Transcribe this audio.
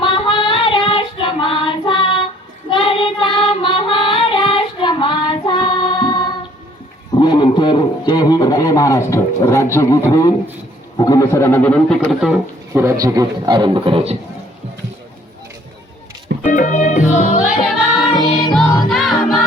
महाराष्ट्र माझा, गर्जा महाराष्ट्र माझा. यानंतर जय हिंद, जय महाराष्ट्र. राज्यगीत होईल. उगिले सरांना विनंती करतो की राज्यगीत आरंभ करायचे. जोवर वाहे गोदा.